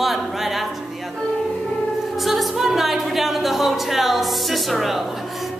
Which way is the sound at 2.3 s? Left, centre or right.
Centre.